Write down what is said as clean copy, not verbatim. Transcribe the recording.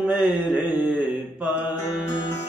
मेरे पास।